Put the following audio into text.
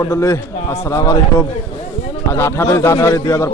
মন্ডলী, আসসালামু আলাইকুম। আজ 18 জানুয়ারি 2000।